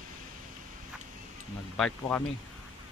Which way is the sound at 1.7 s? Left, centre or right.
Centre.